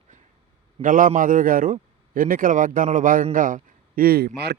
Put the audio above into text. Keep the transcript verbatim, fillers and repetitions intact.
గల్లా మాధవి గారు ఎన్నికల వాగ్దానంలో భాగంగా ఈ మార్కెట్.